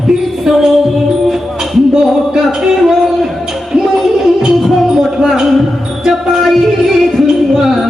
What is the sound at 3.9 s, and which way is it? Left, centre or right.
Music, centre.